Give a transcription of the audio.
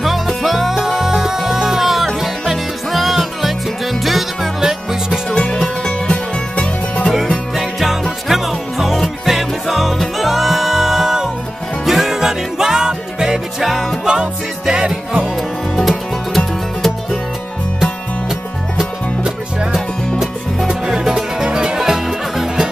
On the floor, he made his run to Lexington to the bootleg whiskey store. Bootlegger John, won't you come on home? Your family's all alone. You're running wild and your baby child wants his daddy home. Don't be shy.